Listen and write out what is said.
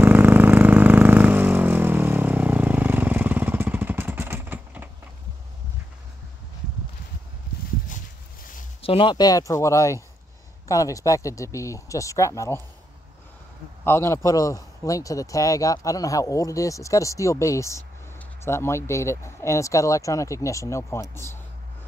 So not bad for what I kind of expected to be just scrap metal. I'm going to put a link to the tag up. I don't know how old it is. It's got a steel base, so that might date it. And it's got electronic ignition, no points.